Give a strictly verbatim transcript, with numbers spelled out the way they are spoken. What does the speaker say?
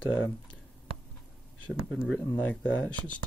uh, shouldn't have been written like that. It should